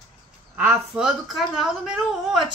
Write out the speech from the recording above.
A fã do canal número 1, a